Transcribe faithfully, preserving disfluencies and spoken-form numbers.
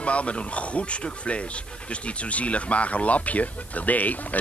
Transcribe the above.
Met een goed stuk vlees. Dus niet zo'n zielig mager lapje. Nee.